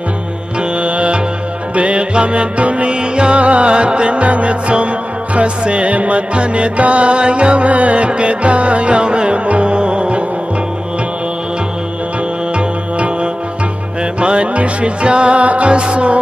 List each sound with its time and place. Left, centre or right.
0.6 s music: right
12.5 s music: right